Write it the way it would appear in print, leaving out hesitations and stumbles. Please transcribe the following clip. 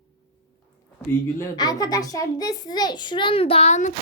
İyi günler de. Arkadaşlar, bir de size şuranın dağınık.